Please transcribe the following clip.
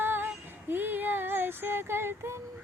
ഈ ആശകൾ തൻ.